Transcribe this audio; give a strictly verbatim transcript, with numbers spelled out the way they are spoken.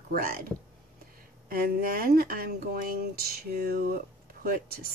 Red. And then I'm going to put